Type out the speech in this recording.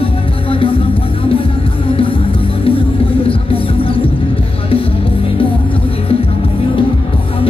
ก็ยอมลำพอนเอาไว้ละทั้งลงทางต้นผู้หลงก็อยู่ข้างของกำลัง